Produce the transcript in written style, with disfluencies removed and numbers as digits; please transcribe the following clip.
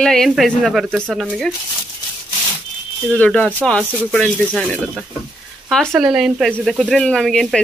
ಎಲ್ಲ ಏನು ಪ್ರೈಸಿಂದ ಬರುತ್ತೆ ಸರ್ ನಮಗೆ? ಇದು ದೊಡ್ಡ ಹಾರ್ಸು, ಹಾರ್ಸಿಗೂ ಕೂಡ ಏನು ಡಿಸೈನ್ ಇರುತ್ತೆ. ಹಾರ್ಸಲ್ಲೆಲ್ಲ ಏನು ಪ್ರೈಸ್ ಇದೆ? ಕುದುರೆಲ್ಲ ನಮಗೆ ಏನು ಪ್ರೈಸ್?